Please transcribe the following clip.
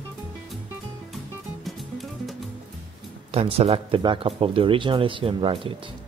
Then select the backup of the original ECU and write it.